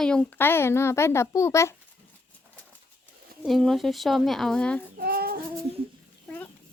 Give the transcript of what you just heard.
Zoo qaib no peb nram puj peb. Yeej los so so me aus ha.